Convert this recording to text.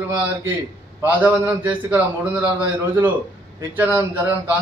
గారికి పాదవందనం చేసి ఇక్కడ 365 రోజులు నిత్యాన్నం జరగడం.